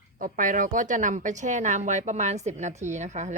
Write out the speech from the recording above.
ต่อไปเราก็จะนำไปแช่น้ำไว้ประมาณ 10 นาทีนะคะ